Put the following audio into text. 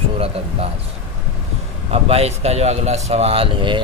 खूबसूरत अंदाज़। अब भाई इसका जो अगला सवाल है।